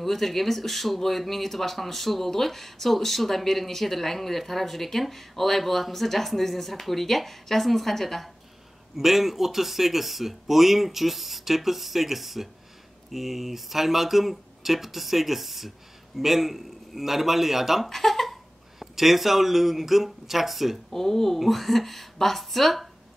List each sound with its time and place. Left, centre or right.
0.0 s speech: centre
8.9 s a man's voice: centre